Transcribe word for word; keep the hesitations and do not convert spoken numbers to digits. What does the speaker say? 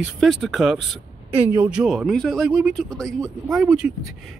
Fisticuffs in your jaw. I mean, like, what we do, like, why would you?